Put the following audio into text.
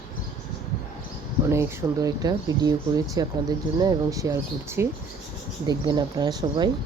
অনেক সুন্দর একটা ভিডিও করেছি আপনাদের জন্য এবং শেয়ার করছি, দেখবেন আপনারা সবাই।